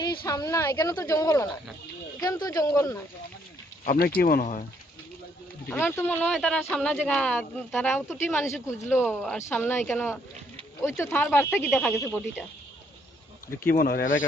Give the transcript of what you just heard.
এই সামনা, এখানে তো জঙ্গল না, এখানে তো জঙ্গল না। আপনার কি মনে হয়? আমার তো মনে হয় তারা সামনা জায়গা, তারা অতটি মানুষ খুঁজলো আর সামনা এখানে ওই তো তার বার্তা কি দেখা গেছে বডিটা। এটা কি মনে হয় এলাকার?